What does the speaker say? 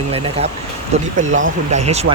เลยนะครับ ตัวนี้เป็นล้อ Hyundai H1